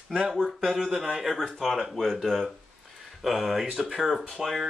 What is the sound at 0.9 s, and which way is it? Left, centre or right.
Speech, centre.